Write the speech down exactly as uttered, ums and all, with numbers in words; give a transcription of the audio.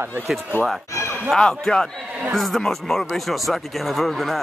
That kid's black. Oh, God. This is the most motivational soccer game I've ever been at.